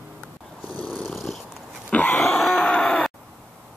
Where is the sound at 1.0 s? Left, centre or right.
Centre.